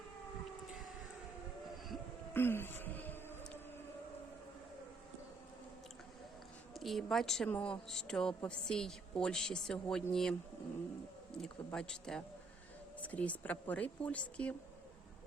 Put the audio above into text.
І бачимо, що по всій Польщі сьогодні, як ви бачите, скрізь прапори польські.